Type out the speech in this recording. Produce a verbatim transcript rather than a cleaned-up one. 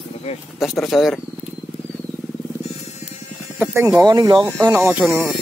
Tes tercair. Keting bawa nih lho, enak aja nih.